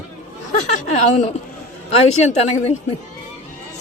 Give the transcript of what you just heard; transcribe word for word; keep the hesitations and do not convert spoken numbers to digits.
అవును, ఆ విషయం తనకు తెలియదు.